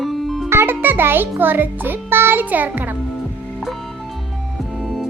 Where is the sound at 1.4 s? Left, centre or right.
Right.